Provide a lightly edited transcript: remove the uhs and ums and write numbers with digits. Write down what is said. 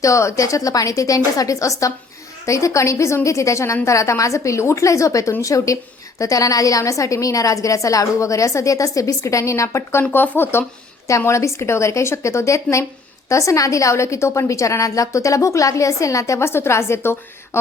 त्याच्यातलं पाणी ते त्यांच्यासाठीच असतं. तर इथे कणिक भिजवून घेतली. त्याच्यानंतर आता माझं पिल्लू उठलंय झोपेतून शेवटी, तर त्याला नादी लावण्यासाठी मी ना राजगिऱ्याचा लाडू वगैरे असं देत असते. बिस्किटांनी ना पटकन कफ होतो, त्यामुळे बिस्किट वगैरे काही शक्यतो देत नाही. तसं नादी लावलं की तो पण बिचारा नाद लागतो. त्याला भूक लागली असेल ना तेव्हाच तो त्रास देतो.